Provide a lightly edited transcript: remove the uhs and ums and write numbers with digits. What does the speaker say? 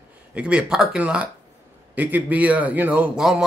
It could be a parking lot. It could be a, you know, Walmart.